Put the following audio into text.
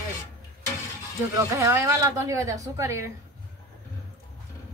Yo creo que se va a llevar las 2 libras de azúcar.